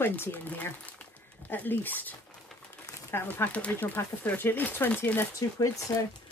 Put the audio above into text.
20 in here, at least. Out of a pack of original pack of 30, at least 20 in there for £2, so.